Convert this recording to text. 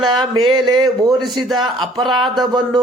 ಮೇಲೆ ಹೊರಿಸಿದ ಅಪರಾಧವನ್ನು.